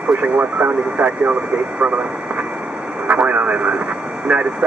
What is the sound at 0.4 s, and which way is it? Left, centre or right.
Speech, right.